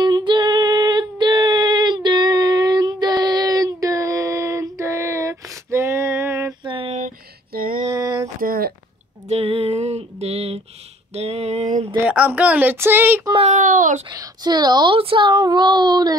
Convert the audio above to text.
I'm gonna take my horse to the old town road.